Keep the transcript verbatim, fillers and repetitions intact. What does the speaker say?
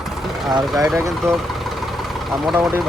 আর গাড়িটা কিন্তু মোটামুটি।